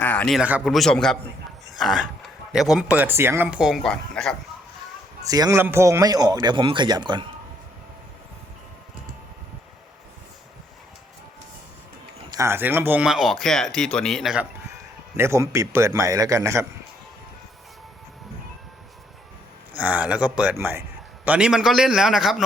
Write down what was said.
นี่แหละครับคุณผู้ชมครับ เดี๋ยวผมเปิดเสียงลำโพงก่อนนะครับ เสียงลำโพงไม่ออกเดี๋ยวผมขยับก่อน เสียงลำโพงมาออกแค่ที่ตัวนี้นะครับ เดี๋ยวผมปิดเปิดใหม่แล้วกันนะครับ แล้วก็เปิดใหม่ ตอนนี้มันก็เล่นแล้วนะครับ